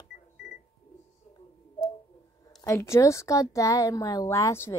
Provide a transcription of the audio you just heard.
I just got that in my last video.